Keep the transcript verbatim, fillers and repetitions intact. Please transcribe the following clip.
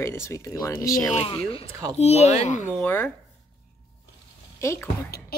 This week that we wanted to share with you. It's called Yeah. One More Acorn.